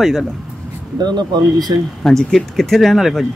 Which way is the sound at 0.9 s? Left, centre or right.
Right.